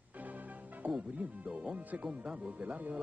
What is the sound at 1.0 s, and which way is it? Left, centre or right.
Speech, right.